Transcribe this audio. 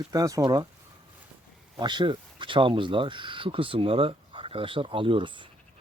Sonra aşı bıçağımızla şu kısımları arkadaşlar alıyoruz.